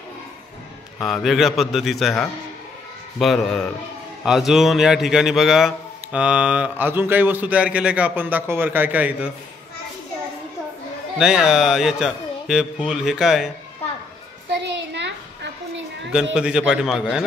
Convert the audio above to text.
हा वेगळ्या पद्धतीचा आहे हा. बरं बरं. अजून या ठिकाणी बघा, अजून काही वस्तू तयार केल्या का आपण? दाखवा बरं काय काय इथं. नाही, याच्या हे फूल हे काय आहे? तर हे ना आपण हे ना गणपतीच्या पाठीमागं आहे ना.